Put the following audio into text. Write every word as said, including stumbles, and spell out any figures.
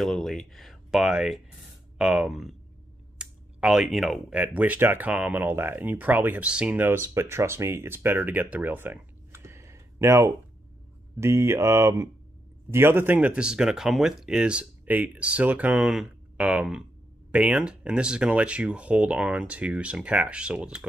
Regularly by um, Ali, you know, at wish dot com and all that. And you probably have seen those, but trust me, it's better to get the real thing. Now, the, um, the other thing that this is gonna come with is a silicone, um, band, and this is gonna let you hold on to some cash. So we'll just go